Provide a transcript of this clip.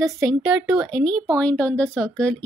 The center to any point on the circle.